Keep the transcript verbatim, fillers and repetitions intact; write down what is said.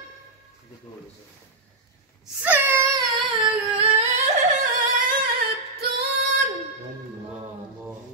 سبت. الله.